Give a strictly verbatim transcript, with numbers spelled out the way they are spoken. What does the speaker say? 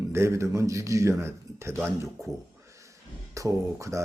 내비두면 유기견한테도 안 좋고 또 그다음.